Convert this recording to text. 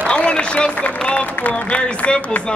I want to show some love for a very simple song.